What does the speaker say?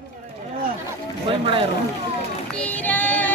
ᱵᱟᱹᱧ ᱵᱟᱲᱟᱭᱟ ᱨᱚᱲ᱾